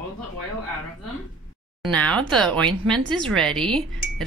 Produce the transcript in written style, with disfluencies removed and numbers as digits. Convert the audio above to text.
All the oil out of them. Now the ointment is ready. It